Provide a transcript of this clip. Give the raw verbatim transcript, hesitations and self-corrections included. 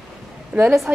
That is how